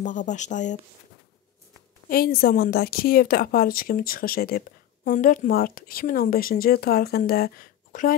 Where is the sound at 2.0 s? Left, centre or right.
Left.